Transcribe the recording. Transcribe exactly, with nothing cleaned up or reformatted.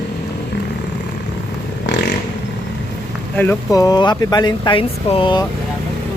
Hello po. Happy Valentine's po.